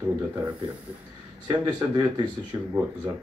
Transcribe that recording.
Трудотерапевты. 72 тысячи в год.